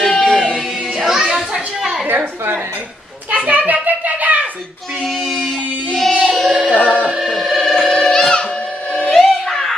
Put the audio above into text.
Joey, don't touch your head. They're funny. Say beach.